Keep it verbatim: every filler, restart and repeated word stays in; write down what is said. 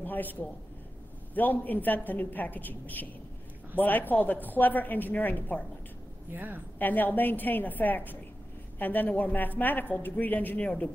High School. They'll invent the new packaging machine, what I call the clever engineering department. Yeah. And they'll maintain the factory. And then the more mathematical degreed engineer will do.